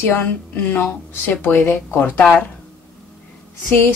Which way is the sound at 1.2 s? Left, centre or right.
Left.